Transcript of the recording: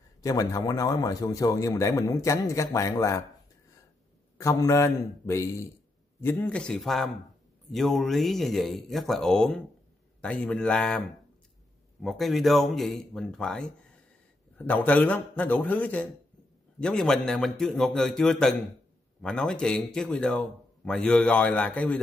Chứ mình không có nói mà suông suông, nhưng mà để mình muốn tránh cho các bạn là không nên bị dính cái spam vô lý như vậy, rất là uổng. Tại vì mình làm một cái video cũng vậy, mình phải đầu tư lắm, nó đủ thứ chứ. Giống như mình nè, mình chưa, một người chưa từng mà nói chuyện trước video, mà vừa rồi là cái video.